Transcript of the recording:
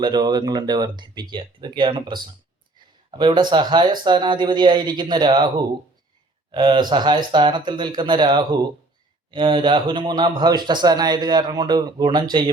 രോഗങ്ങളുണ്ട് വർദ്ധിപ്പിക്കുക, ഇതൊക്കെയാണ് പ്രശ്നം. അപ്പോൾ ഇവിടെ സഹായ സ്ഥാനാധിപതിയായിരിക്കുന്ന രാഹു, സഹായ സ്ഥാനത്തിൽ നിൽക്കുന്ന രാഹു, രാഹുവിന് മൂന്നാം ഭാവ ഇഷ്ടസ്ഥാനമായത് കാരണം കൊണ്ട് ഗുണം ചെയ്യും.